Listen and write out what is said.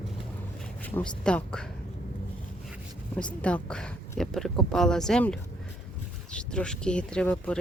Ось так. Ось так. Я перекопала землю. Ще трошки її треба.